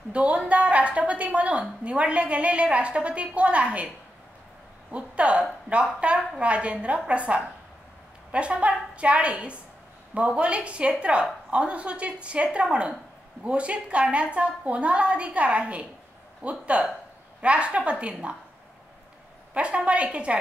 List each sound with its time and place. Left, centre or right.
0.1 s a woman's voice: centre
4.9 s a woman's voice: centre
19.5 s a woman's voice: centre